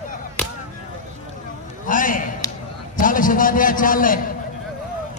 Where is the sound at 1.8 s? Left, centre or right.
Left.